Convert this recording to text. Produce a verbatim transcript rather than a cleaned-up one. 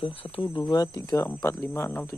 Satu, dua, tiga, empat, lima, enam, tujuh.